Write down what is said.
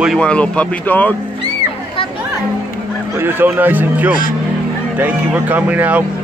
What, you want a little puppy dog? Puppy. Well, you're so nice and cute. Thank you for coming out.